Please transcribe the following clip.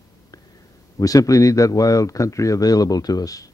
We simply need that wild country available to us.